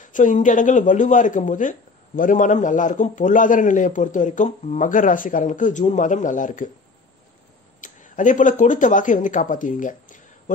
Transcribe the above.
So இந்த இடங்கள் வலுவாக இருக்கும்போது வருமானம் நல்லா இருக்கும். பொருளாதார நிலையை பொறுத்த வரைக்கும் மகர ராசிக்காரங்களுக்கு ஜூன் மாதம் நல்லா இருக்கு. அதே போல் கொடுத்த வாக்கை வந்து காப்பாற்றுவீங்க.